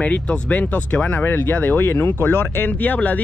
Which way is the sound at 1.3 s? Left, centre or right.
Left.